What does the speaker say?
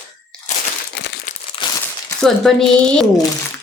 ส่วนตัวนี้